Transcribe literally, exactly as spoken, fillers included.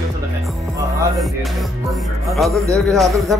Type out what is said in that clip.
आदल देर के आदल।